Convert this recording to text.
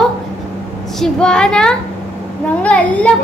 ശിവാന, ഞങ്ങളെല്ലാം.